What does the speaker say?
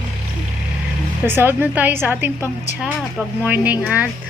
So, solve na tayo sa ating pangcha pag morning at